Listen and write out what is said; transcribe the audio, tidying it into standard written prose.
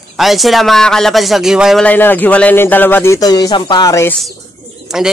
Ayun sila mga kalapatids, naghiwalay na yung dalawa dito, yung isang pares. And